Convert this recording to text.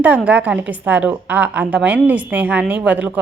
అందంగా కనిపిస్తారు. ఆ అందమైన నీ స్నేహాన్ని వదులుకో.